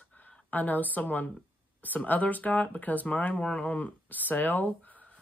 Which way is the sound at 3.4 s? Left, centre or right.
Left.